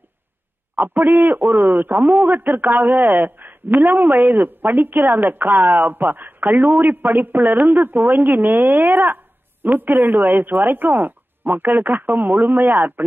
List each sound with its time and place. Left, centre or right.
0.7 s speech: right